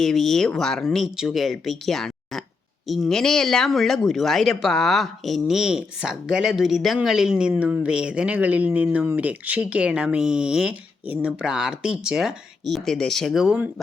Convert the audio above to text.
ദേവിയെ വർണ്ണിച്ചു കേൾപ്പിക്കുകയാണ്. ഇങ്ങനെയെല്ലാമുള്ള ഗുരുവായൂരപ്പാ, എന്നെ സകല ദുരിതങ്ങളിൽ നിന്നും വേദനകളിൽ നിന്നും രക്ഷിക്കണമേ എന്ന് പ്രാർത്ഥിച്ച് ഈ ദശകവും.